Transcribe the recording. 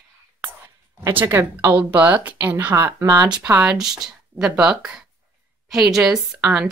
I took an old book and Mod Podged the book pages